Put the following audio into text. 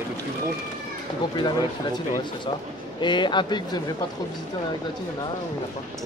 Le plus gros. Plus gros pays d'Amérique latine, ouais, c'est ça. Et un pays que vous n'aimeriez pas trop visiter en Amérique latine, il y en a un ou il n'y en a pas?